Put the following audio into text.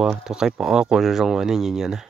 Tus qaib pom ob qua zoo zoo uas nej nyiam nyiam na.